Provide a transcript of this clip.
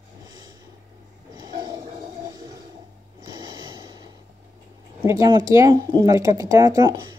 Vediamo chi è il malcapitato.